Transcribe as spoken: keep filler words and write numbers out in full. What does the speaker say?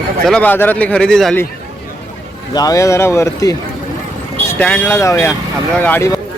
चला, बाजारातली खरेदी झाली, जाऊया जरा वरती स्टँडला जाऊया. आपल्याला गाडी.